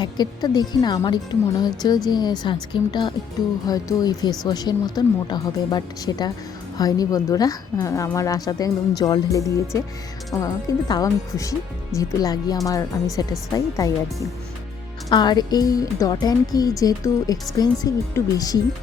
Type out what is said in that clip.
প্যাকেটটা দেখে না আমার একটু মনে হচ্ছিল যে সানস্ক্রিনটা একটু হয়তো এই ফেস ওয়াশের মতন মোটা হবে, বাট সেটা হয়নি বন্ধুরা। আমার আশাতে একদম জল ঢেলে দিয়েছে, কিন্তু তাও আমি খুশি, যেহেতু লাগিয়ে আমি স্যাটিসফাই, তাই আর কি। আর এই ডট অ্যান্ড কি যেহেতু এক্সপেন্সিভ একটু বেশি,